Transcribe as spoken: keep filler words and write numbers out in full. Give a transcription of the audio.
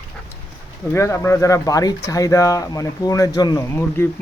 তো ভিউয়ার্স, আপনারা যারা বাড়ির চাহিদা মানে পূরণের জন্য মুরগি।